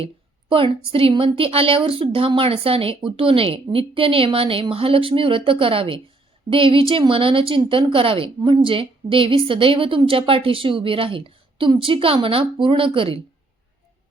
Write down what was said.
पण श्रीमंती आल्यावर सुद्धा माणसाने उतू नये. नित्यनियमाने महालक्ष्मी व्रत करावे, देवीचे मनन चिंतन करावे, म्हणजे देवी सदैव तुमच्या पाठीशी उभी राहील, तुमची कामना पूर्ण करील.